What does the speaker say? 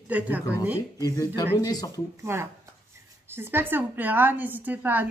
D'être abonné et d'être abonné surtout. Voilà. J'espère que ça vous plaira. N'hésitez pas à nous